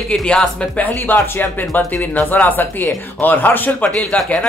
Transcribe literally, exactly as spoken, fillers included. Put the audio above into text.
के इतिहास में पहली बार चैंपियन बनती हुई नजर आ सकती है। और हर्षल पटेल का कहना।